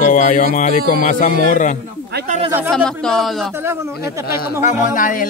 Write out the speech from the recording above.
Vaya, vamos a salir con mazamorra. Ahí está Somos todos. Como nadie.